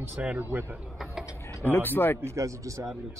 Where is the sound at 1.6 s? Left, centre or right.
Left.